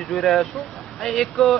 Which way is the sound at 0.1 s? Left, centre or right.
Centre.